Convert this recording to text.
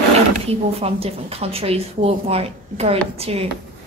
And people from different countries who might go to.